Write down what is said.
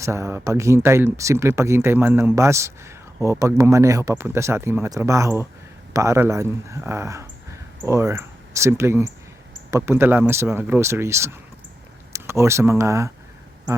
Sa paghintay, simpleng paghintay man ng bus o pagmamaneho papunta sa ating mga trabaho, paaralan, or simpleng pagpunta lamang sa mga groceries or sa mga